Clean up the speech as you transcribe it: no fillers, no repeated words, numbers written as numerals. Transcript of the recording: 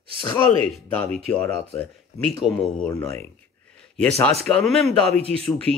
Սխալ էր Դավիթի արածը, մի կողմով որ նայենք։ Ես հասկանում եմ Դավիթի սուգը։